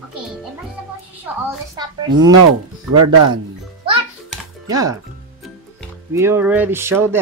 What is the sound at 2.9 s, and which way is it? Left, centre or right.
Speech, right.